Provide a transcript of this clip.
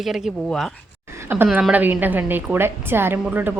ഇടയ്ക്ക് പോവാ. അപ്പം നമ്മുടെ വീടിന്റെ ഫ്രണ്ടിൽ കൂടെ ചാരുംമൂട്ടിലോട്ട്.